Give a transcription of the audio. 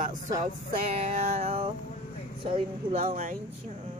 Sel-sel, selin gula aja.